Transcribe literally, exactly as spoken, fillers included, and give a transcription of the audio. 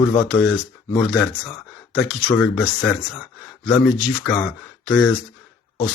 Kurwa to jest morderca. Taki człowiek bez serca. Dla mnie dziwka to jest.